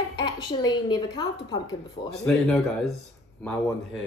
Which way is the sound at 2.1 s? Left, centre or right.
Centre.